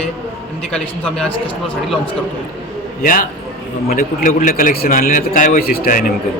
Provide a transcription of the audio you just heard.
आणि ते कलेक्शन्स आम्ही आज कस्टमरसाठी लॉन्च करतो. या मध्ये कुठले कुठले कलेक्शन आणले, याचं काय वैशिष्ट्य आहे नेमकं?